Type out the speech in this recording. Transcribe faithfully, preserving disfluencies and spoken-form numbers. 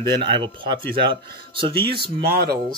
Then I will plop these out. So these models.